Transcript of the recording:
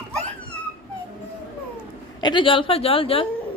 একটু জল খাও, জল জল।